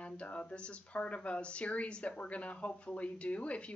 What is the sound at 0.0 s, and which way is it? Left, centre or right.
Speech, left.